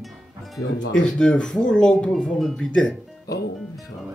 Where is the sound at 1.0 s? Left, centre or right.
Centre.